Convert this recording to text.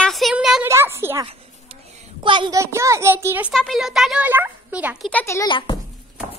Hace una gracia. Cuando yo le tiro esta pelota a Lola, mira, quítate, Lola.